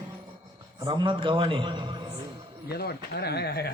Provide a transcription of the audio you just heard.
Ramnath Gavhane.